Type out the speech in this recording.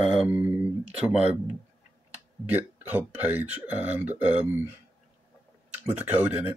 to my GitHub page and with the code in it.